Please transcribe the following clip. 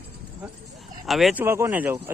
આ વેચવા કોને જાવ?